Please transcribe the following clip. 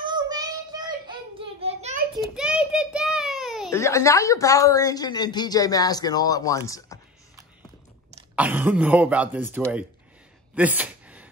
Rangers into the night today. Now you're Power Ranger and PJ Masks all at once. I don't know about this toy. This.